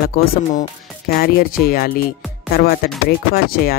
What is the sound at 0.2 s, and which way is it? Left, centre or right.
Speech, left.